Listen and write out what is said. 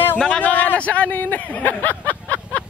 Nakanganga na siya kanina.